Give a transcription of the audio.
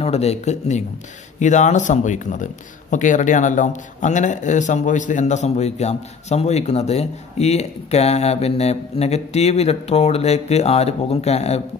ആനോഡിലേക്ക് നീങ്ങും. ഇതാണ് സംഭവിക്കുന്നത്. ഓക്കെ, റെഡിയാണല്ലോ. അങ്ങനെ സംഭവിച്ചത് എന്താ സംഭവിക്കുക? സംഭവിക്കുന്നത് ഈ പിന്നെ നെഗറ്റീവ് ഇലക്ട്രോഡിലേക്ക് ആര് പോകും?